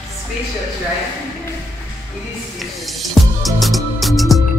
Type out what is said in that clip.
Spacious, right? It is spacious.